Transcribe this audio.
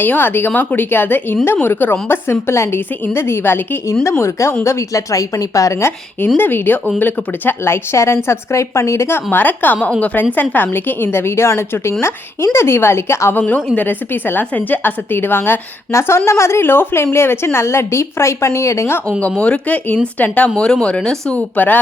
அதிகமாக குடிக்காது. இந்த முறுக்கு ரொம்ப simple and easy. இந்த தீபாவளிக்கு இந்த முறுக்கை உங்கள் வீட்டில் ட்ரை பண்ணி பாருங்கள். இந்த வீடியோ உங்களுக்கு பிடிச்சா like, share and subscribe பண்ணிவிடுங்க. மறக்காமல் உங்கள் ஃப்ரெண்ட்ஸ் அண்ட் ஃபேமிலிக்கு இந்த வீடியோ அனுப்பிச்சுட்டிங்கன்னா இந்த தீபாவளிக்கு அவங்களும் இந்த ரெசிபிஸ் எல்லாம் செஞ்சு அசத்திடுவாங்க. நான் சொன்ன மாதிரி லோ ஃப்ளேம்லேயே வச்சு நல்லா டீப் ஃப்ரை பண்ணி எடுங்க. உங்கள் முறுக்கு இன்ஸ்டண்ட்டாக மொறு மொறுன்னு சூப்பராக.